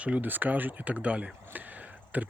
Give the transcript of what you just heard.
Що люди скажуть і так далі.